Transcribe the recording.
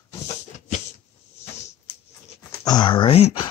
All right.